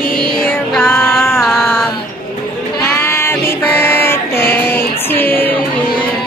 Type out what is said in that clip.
Dear Rob, happy birthday to you.